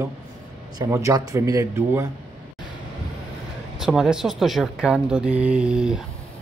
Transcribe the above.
Siamo già a 3200. Insomma, adesso sto cercando di